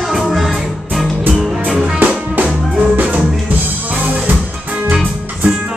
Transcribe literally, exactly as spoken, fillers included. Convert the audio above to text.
Alright. Woke up this morning.